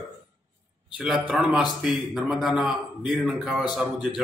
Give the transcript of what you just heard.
છેલ્લા 3 માસથી નર્મદાના નીર નંખાવા સારું જે જળ